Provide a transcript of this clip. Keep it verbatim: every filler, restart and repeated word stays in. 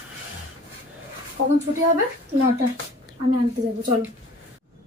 কখন ছুটি হবে? নটা। আমি আনতে যাবো, চলো।